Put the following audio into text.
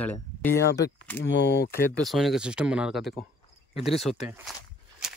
ये यहाँ पे वो खेत पे सोने का सिस्टम बना रखा, देखो इधर ही सोते हैं।